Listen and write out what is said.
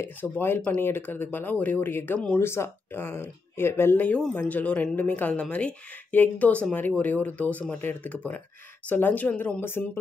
So boil பண்ணி எடுக்கிறதுக்கு பதிலாக ஒரே ஒரு எக்கை முழுசாக வெள்ளையும் மஞ்சளும் ரெண்டுமே கலந்த மாதிரி எக் தோசை மாதிரி ஒரே ஒரு தோசை மட்டும் எடுத்துக்க போகிறேன். ஸோ லஞ்ச் வந்து ரொம்ப சிம்பிள்.